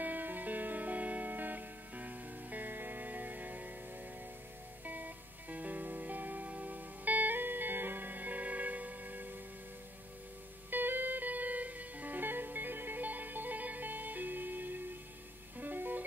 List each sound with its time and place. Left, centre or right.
0.0 s music: right
4.8 s music: right
10.7 s music: right